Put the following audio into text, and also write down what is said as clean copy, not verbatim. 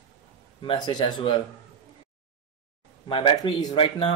message as well. My battery is right now